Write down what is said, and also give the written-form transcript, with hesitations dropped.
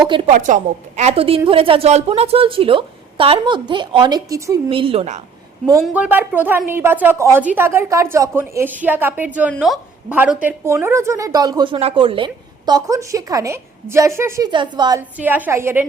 চমকের পর চমক। এতদিন ধরে যা জল্পনা চলছিল তার মধ্যে অনেক কিছুই মিলল না। মঙ্গলবার প্রধান নির্বাচক অজিত আগারকার যখন এশিয়া কাপের জন্য ভারতের 15 জনের দল ঘোষণা করলেন, তখন সেখানে যশস্বী জয়সওয়াল, শ্রেয়াস আইয়ারের